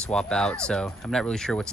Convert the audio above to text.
Swap out, so I'm not really sure what's